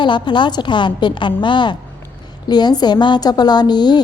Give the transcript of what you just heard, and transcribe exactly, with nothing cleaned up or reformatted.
รับพระราชทานเป็นอันมาก เหรียญเสมาจปรนี้